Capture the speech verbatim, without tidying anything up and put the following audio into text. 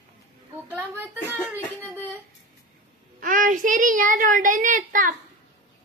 പൂക്കളാമ്പുഴത്തുനിന്നാണ് വിളിക്കുന്നത്. ആ ശരി, ഞാൻ ഉടനെ എത്താം.